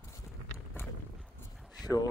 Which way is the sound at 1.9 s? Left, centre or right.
Left.